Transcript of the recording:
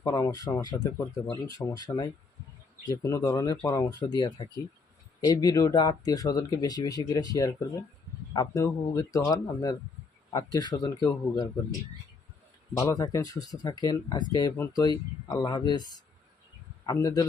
পরামর্শ আমার সাথে করতে পারেন, সমস্যা নাই, যে কোনো ধরনের পরামর্শ দিয়ে থাকি। এই ভিডিওটা আত্মীয় স্বজনকে বেশি বেশি করে শেয়ার করবেন, আপনি উপকৃত হন, আপনার আত্মীয় স্বজনকে উপকার করবেন। ভালো থাকেন, সুস্থ থাকেন। আজকে এই পর্যন্তই, আল্লাহ হাফেজ। আপনাদের।